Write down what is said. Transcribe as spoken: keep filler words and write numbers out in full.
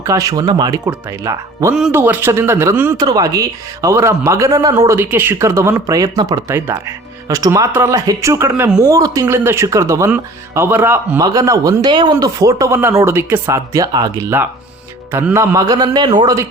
ಅವಕಾಶವನ್ನು ಮಾಡಿಕೊಡ್ತಾ ಇಲ್ಲ. ಒಂದು ವರ್ಷದಿಂದ ನಿರಂತರವಾಗಿ ಅವರ ಮಗನನ್ನ ನೋಡೋದಿಕ್ಕೆ ಶಿಖರ್ ಧವನ್ ಪ್ರಯತ್ನ ಪಡ್ತಾ ಇದ್ದಾರೆ. ಅಷ್ಟು ಮಾತ್ರ ಅಲ್ಲ, ಹೆಚ್ಚು ಕಡಿಮೆ ಮೂರು ತಿಂಗಳಿಂದ ಶಿಖರ್ ಧವನ್ ಅವರ ಮಗನ ಒಂದೇ ಒಂದು ಫೋಟೋವನ್ನ ನೋಡೋದಿಕ್ಕೆ ಸಾಧ್ಯ ಆಗಿಲ್ಲ. ತನ್ನ ಮಗನನ್ನೇ ನೋಡೋದಿಕ್ಕೆ.